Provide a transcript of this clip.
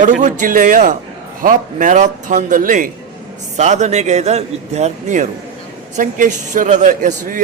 ಕೊಡಗು ಜಿಲ್ಲೆಯ ಹಾಫ್ ಮ್ಯಾರಥಾನ್ದಲ್ಲಿ ಸಾಧನೆಗೈದ ವಿದ್ಯಾರ್ಥಿನಿಯರು. ಸಂಕೇಶ್ವರದ SV.